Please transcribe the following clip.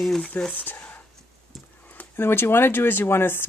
Use this. And then what you want to do is you want to